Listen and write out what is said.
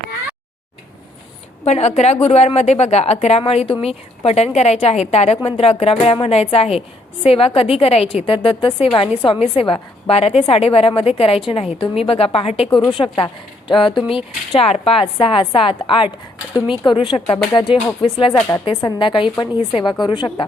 पण 11 गुरुवारमध्ये बघा 11 माळी तुम्ही पठण करायचे आहे. तारक मंत्र 11 वेळा म्हणायचा आहे. सेवा कधी करायची तर दत्तसेवा आणि स्वामी सेवा 12 ते 12:30मध्ये करायची नाही. तुम्ही बघा पहाटे करू शकता. तुम्ही 4, 5, 6, 7, 8 तुम्ही करू शकता. बघा जे ऑफिसला जातात ते संध्याकाळी पण ही सेवा करू शकता.